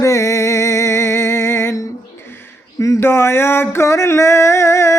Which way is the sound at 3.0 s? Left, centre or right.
Left.